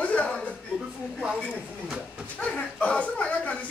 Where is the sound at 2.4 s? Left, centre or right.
Centre.